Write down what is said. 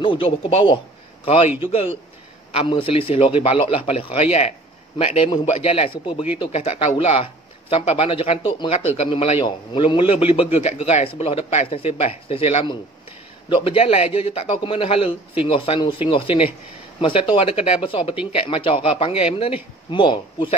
Nu jauh ke bawah. Kerai juga. Ama selisih lori balok lah paling kerayat. Mak Demeh buat jalan serupa begitu kah tak tahulah. Sampai Bandar Jerantut merata kami melayang. Mula-mula beli burger kat gerai sebelah depan stesen bas, stesen lama. Dok berjalan je tak tahu ke mana hala. Singgah sana, singgah sini. Masa tu ada kedai besar bertingkat macam orang panggil benda ni. Mall, pusat.